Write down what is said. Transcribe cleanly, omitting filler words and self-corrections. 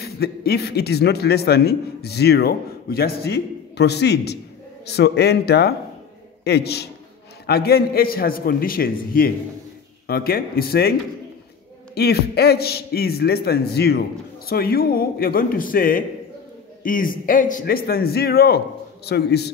If it is not less than 0, we just proceed. So enter h. Again, h has conditions here. Okay, it's saying if h is less than 0, so you're going to say, is h less than 0? So it's